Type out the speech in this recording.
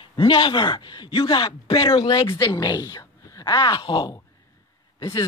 Never! You got better legs than me! Ow! This is